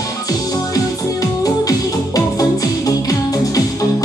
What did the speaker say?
寂寞如此无敌，我放弃抵抗。